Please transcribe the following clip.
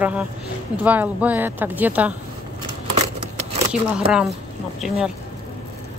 2 ЛБ это где-то килограмм, например.